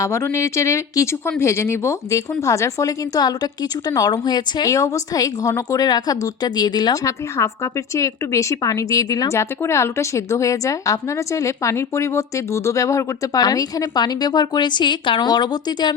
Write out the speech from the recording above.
আবারও নেড়েচেড়ে কিছুক্ষণ ভেজে নিব। দেখুন, ভাজার ফলে কিন্তু আলুটা কিছুটা নরম হয়েছে। এই অবস্থায় ঘন করে রাখা দুধটা দিয়ে দিলাম, সাথে হাফ কাপের চেয়ে একটু বেশি পানি দিয়ে দিলাম, যাতে করে আলুটা সেদ্ধ হয়ে যায়। আপনারা চাইলে পানির পরিবর্তে দুধও ব্যবহার করতে পারেন। আমি এখানে পানি ব্যবহার করেছি, কারণ পরবর্তীতে আমি